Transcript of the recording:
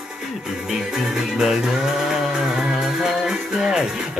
Because like last day.